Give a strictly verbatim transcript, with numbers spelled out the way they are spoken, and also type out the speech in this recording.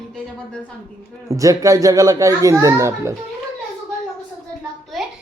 त्याच्याबद्दल सांगते. जग काय, जगाला काय घेणं देणं नाही आपल्याला. तरी म्हणलं सुगंध कसं जड लागतोय.